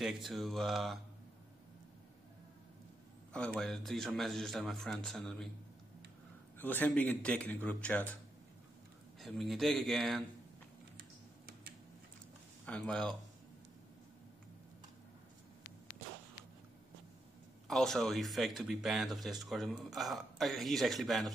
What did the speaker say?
Dick to, oh wait, these are messages that my friend sent me. It was him being a dick in a group chat. Him being a dick again. And well, also he faked to be banned of Discord. He's actually banned of